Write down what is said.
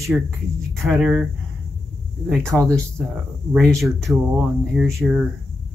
Your cutter, they call this the razor tool, and here's your